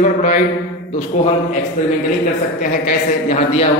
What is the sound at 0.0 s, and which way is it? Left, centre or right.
A man's voice, left.